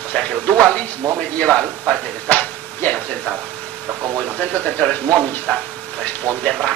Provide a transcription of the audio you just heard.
O sea que el dualismo medieval parece que está bien asentado. Pero como Inocencio III es monista, responde.